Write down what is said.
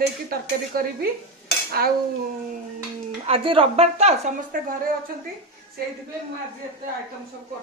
ଦେଇକି ତରକାରୀ କରିବି। ଆଉ ଆଜି ରବିବାର ତ ସମସ୍ତେ ଘରେ ଅଛନ୍ତି, ସେଇଥିପାଇଁ ମୁଁ ଆଜି ଏତେ ଆଇଟମ୍ ସବୁ।